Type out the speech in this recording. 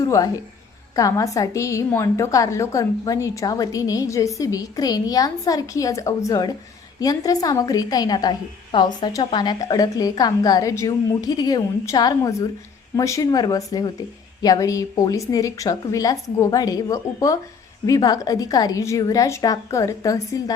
सुरू आहे. कामासाठी मॉन्टे कार्लो कंपनीच्या वतीने जेसीबी, क्रेन यांसारखी अवजड यंत्रसामग्री तैनात आहे. पावसाच्या पाण्यात अडकले कामगार जीव मुठीत घेऊन चार मजूर मशीनवर बसले होते. यावेळी पोलीस निरीक्षक विलास गोबाडे व उपविभाग अधिकारी जीवराज डाक्कर, तहसीलदार.